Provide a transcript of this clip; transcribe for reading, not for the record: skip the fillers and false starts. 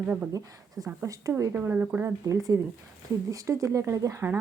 ಬಗ್ಗೆ ಸೊ ಸಾಕಷ್ಟು ವೀಡಿಯೋಗಳಲ್ಲೂ ಕೂಡ ನಾನು ತಿಳಿಸಿದ್ದೀನಿ. ಸೊ ಇದಿಷ್ಟು ಜಿಲ್ಲೆಗಳಿಗೆ ಹಣ.